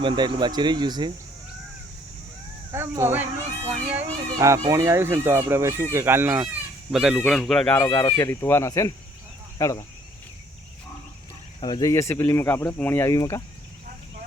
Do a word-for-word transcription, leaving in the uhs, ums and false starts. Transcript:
બંધાય એટલું બાકી રહી ગયું છે. હા, પોણી આવ્યું છે ને, તો આપણે હવે શું કે કાલના બધા લુગડા લુગડા ગારો ગારો થયા ધોવાના છે ને. હેડો, હવે જઈએ છીએ પેલી મકા આપણે પોણી આવી મકા.